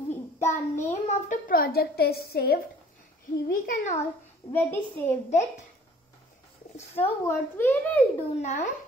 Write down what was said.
The name of the project is saved. We can already save it. So what we will do now?